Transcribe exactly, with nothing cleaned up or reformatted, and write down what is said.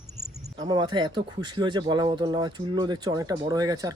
আমার মাথায় এত খুশি হয়েছে বলার মতন না। আমার চুলগুলো দেখছো অনেকটা বড় হয়ে গেছে আর।